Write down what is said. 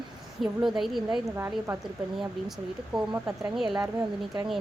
எவ்வளோ தைரியம் இருந்தால் இந்த வேலையை பார்த்துருப்ப நீ அப்படின்னு சொல்லிட்டு கோவமாக கத்துறாங்க. எல்லாருமே வந்து நிற்கிறாங்க.